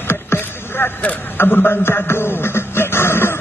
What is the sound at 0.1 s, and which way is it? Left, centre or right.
Vehicle, left.